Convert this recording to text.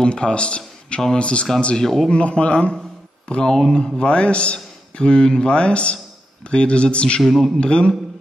Passt. Schauen wir uns das Ganze hier oben nochmal an. Braun, weiß, grün, weiß. Drähte sitzen schön unten drin.